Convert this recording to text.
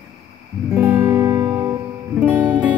(no speech)